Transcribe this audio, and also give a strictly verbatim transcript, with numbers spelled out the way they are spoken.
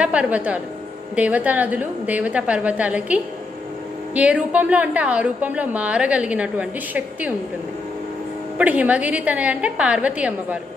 పర్వతాలు, దేవతా నదులు, దేవతా పర్వతాలకి ఏ రూపంలో అంటే ఆ రూపంలో మారగలిగినటువంటి శక్తి ఉంటుంది. ఇప్పుడు హిమగిరి తనయ అంటే పార్వతీ అమ్మవారు.